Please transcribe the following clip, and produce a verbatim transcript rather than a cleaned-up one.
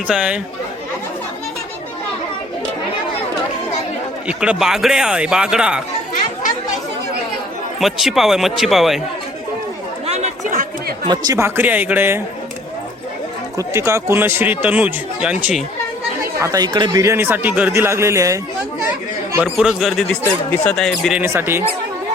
आहे. इकडं बागडे आहे, बागडा. मच्छी पाव आहे, मच्छी पाव आहे, मच्छी भाकरी आहे इकडे. कृतिका, कुणश्री, तनुज यांची. आता इकडे बिर्याणीसाठी गर्दी लागलेली आहे. भरपूरच गर्दी दिसते दिसत आहे बिर्याणीसाठी.